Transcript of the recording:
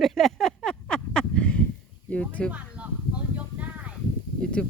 ด้วยนะ YouTube หรอกเขายกได้ YouTube.